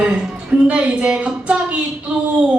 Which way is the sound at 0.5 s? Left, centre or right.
Right.